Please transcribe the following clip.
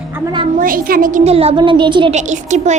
আমার আম্মু এখানে কিন্তু লবণ দিয়েছিল, এটা স্কিপ হয়ে।